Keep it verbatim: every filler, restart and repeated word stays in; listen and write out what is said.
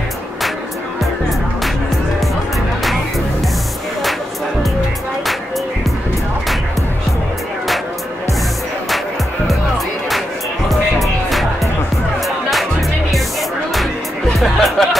Not too many are getting on.